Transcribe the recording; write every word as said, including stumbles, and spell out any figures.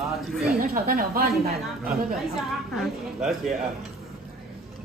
自己能炒蛋炒饭，你看，来姐。